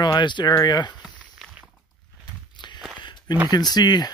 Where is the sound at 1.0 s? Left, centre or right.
Centre.